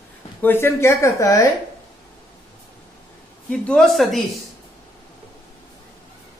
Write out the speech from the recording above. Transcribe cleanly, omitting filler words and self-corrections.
Question क्या कहता है कि दो सदिश।